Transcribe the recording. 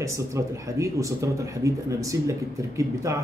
سترات الحديد. وسترات الحديد أنا بسيب لك التركيب بتاعها.